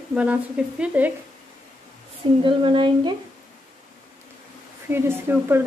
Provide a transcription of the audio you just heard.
बना चुके, फिर एक सिंगल बनाएंगे, फिर इसके ऊपर।